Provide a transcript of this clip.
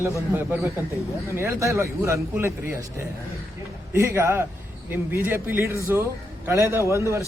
ಬಂದು ಬರ್ಬೇಕಂತ ಇದೆ. ನಾನು ಹೇಳ್ತಾ ಇಲ್ಲ, ಇವ್ರ ಅನುಕೂಲಕ್ಕೆ ರೀ ಅಷ್ಟೇ. ಈಗ ನಿಮ್ಮ ಬಿಜೆಪಿ ಲೀಡರ್ಸು ಕಳೆದ ಒಂದು ವರ್ಷ.